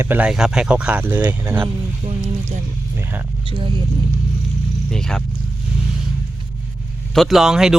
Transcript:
ไม่เป็นไรครับ ให้เขาขาดเลยนะครับ พวกนี้มีแต่ นี่ฮะ เชื้อเห็ดนี่ นี่ครับ ทดลองให้ดู